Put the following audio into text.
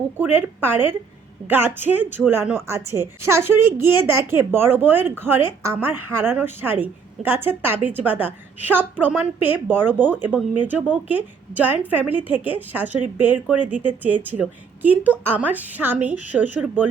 পুকুরের পাড়ের গাছে ঝোলানো আছে। শাশুড়ি গিয়ে দেখে বড় বউয়ের ঘরে আমার হারানো শাড়ি, গাছের তাবিজ বাঁধা। সব প্রমাণ পেয়ে বড় বউ এবং মেজ বউকে জয়েন্ট ফ্যামিলি থেকে শাশুড়ি বের করে দিতে চেয়েছিল, কিন্তু আমার স্বামী শ্বশুর বলল।